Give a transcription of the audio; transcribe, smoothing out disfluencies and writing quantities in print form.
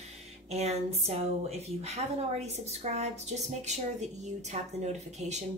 And so if you haven't already subscribed, just make sure that you tap the notification